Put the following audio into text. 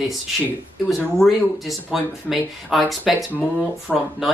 This shoe. It was a real disappointment for me. I expect more from Nike.